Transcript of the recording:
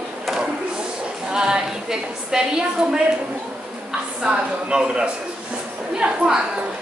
Ah, ¿y te gustaría comer un asado? No, gracias. Mira, Juan.